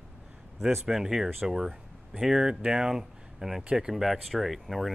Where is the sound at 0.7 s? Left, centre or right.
Centre.